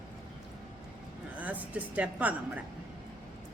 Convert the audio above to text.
Last സ്റ്റെപ്പാണ് നമ്മുടെ.